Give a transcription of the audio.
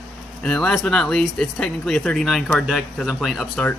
And then last but not least, it's technically a 39 card deck because I'm playing Upstart.